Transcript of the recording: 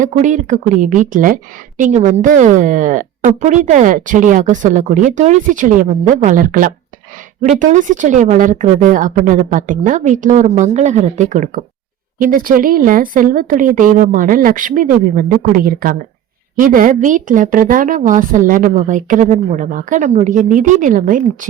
குடியிருக்கக்கூடிய வீட்டில் நீங்க வந்து புனித செடியாக சொல்லக்கூடிய துளசி செடியை வந்து வளர்க்கலாம். இப்படி துளசி செடியை வளர்க்கிறது அப்படின்றத பார்த்தீங்கன்னா வீட்டில் ஒரு மங்களகரத்தை கொடுக்கும். இந்த செடியில செல்வத்துடைய தெய்வமான லக்ஷ்மி தேவி வந்து குடியிருக்காங்க. இதை வீட்டில் பிரதான வாசல்ல நம்ம வைக்கிறதன் மூலமாக நம்மளுடைய நிதி நிலைமை நிச்சயம்.